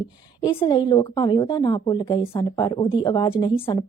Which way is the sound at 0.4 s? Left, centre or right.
Centre.